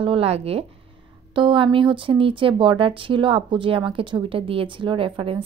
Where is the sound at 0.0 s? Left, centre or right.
Right.